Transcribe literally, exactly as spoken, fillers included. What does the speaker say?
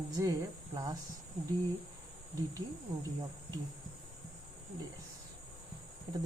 J plus d dt d of t ds. এটা।